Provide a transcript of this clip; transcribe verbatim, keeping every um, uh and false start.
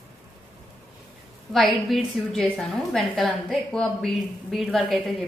White beads use చేశాను. వెనకాలంతా ఎక్కువ bead bead work అయితే.